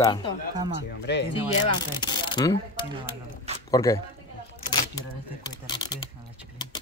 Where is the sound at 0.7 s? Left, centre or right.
Left.